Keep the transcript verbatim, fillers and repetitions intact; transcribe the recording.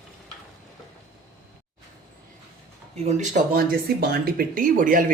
ఇదిగోండి, stove on చేసి బాండి పెట్టి వడియాలు.